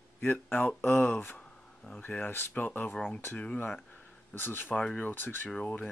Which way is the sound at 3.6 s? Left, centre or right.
Centre.